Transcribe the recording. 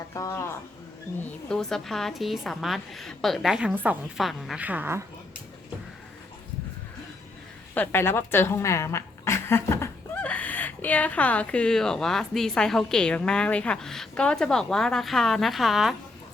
แล้วก็มีตู้เสื้อผ้าที่สามารถเปิดได้ทั้งสองฝั่งนะคะ เปิดไปแล้วแบบเจอห้องน้ำอะ เนี่ยค่ะ คือแบบว่าดีไซน์เขาเก๋มากๆเลยค่ะ ก็จะบอกว่าราคานะคะ